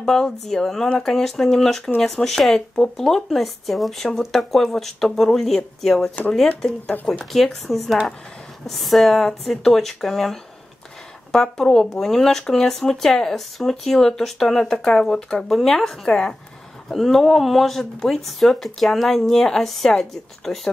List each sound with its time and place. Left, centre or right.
0.0 s speech: centre
16.9 s speech: centre